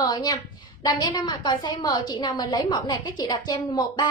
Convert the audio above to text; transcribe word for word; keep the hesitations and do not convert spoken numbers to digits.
nha. Đầm em đang mặc còn size M, chị nào mình lấy mẫu này các chị đặt cho em một ba.